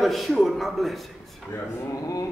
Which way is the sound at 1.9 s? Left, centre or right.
Left.